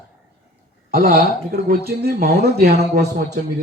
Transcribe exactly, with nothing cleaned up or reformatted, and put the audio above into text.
అలా ఇక్కడికి వచ్చింది మౌన ధ్యానం కోసం వచ్చాం మీరు.